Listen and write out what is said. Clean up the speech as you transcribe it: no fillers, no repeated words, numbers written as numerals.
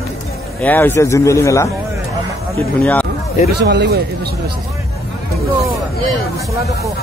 এয়াই হৈছে জোনবেলি মেলা, কি ধুনীয়া। এই বেছি ভাল লাগিব, এই বস্তুটো বেছি।